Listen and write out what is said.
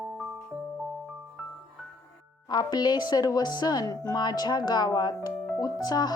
आपले सर्व सण माझ्या गावात उत्साह.